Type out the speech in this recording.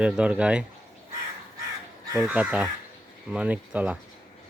দরগায়, Kolkata, Maniktala.